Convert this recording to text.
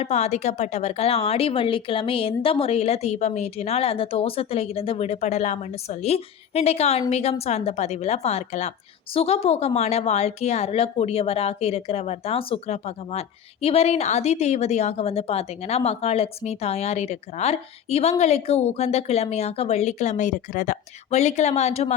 பாதிக்கப்பட்டவர்கள் ஆடி வெள்ளிக்கிழமை எந்த முறையில் தீபம் ஏற்றினால் அந்த தோஷத்தில் இருந்து விடுபடலாம்னு சொல்லி இன்றைக்கு ஆன்மீகம் சார்ந்த பதிவில் பார்க்கலாம். சுகபோகமான வாழ்க்கையை அருளக்கூடியவராக இருக்கிறவர் தான் சுக்கிர பகவான். இவரின் அதிதேவதையாக வந்து பார்த்தீங்கன்னா மகாலட்சுமி தாயார் இருக்கிறார். இவங்களுக்கு உகந்த கிழமையாக வெள்ளிக்கிழமை இருக்கிறது. வெள்ளிக்கிழமை அன்று.